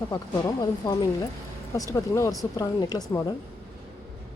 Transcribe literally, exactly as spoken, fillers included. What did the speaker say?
பார்க்க போகிறோம். அதுவும் ஃபார்மிங்கில். ஃபஸ்ட்டு பார்த்திங்கன்னா ஒரு சூப்பரான நெக்லஸ் மாடல்.